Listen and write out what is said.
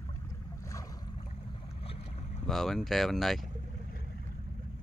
Bờ Bến Tre bên đây.